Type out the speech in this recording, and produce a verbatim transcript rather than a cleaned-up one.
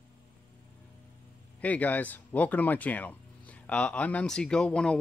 Hey guys, welcome to my channel. Uh, I'm M C Go one oh